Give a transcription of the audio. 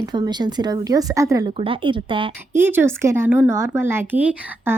Informations ಇರೋ videos ಅದರಲ್ಲೂ ಕೂಡ ಇರುತ್ತೆ. ಈ ಜ್ಯೂಸ್ಗೆ ನಾನು ನಾರ್ಮಲ್ ಆಗಿ